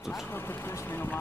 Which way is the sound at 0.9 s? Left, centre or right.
Left.